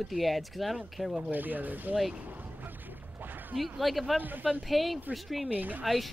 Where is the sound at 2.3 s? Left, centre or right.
Right.